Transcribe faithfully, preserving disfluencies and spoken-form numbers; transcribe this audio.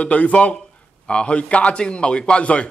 對方啊去加徵貿易關稅。